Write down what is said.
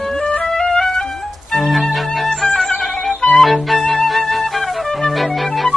(no speech)